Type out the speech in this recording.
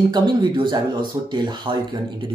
In coming videos, I will also tell how you can introduce